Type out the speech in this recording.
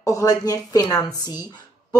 Ohledně financí.